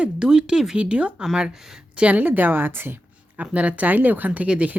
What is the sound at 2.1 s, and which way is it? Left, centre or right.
Speech, right.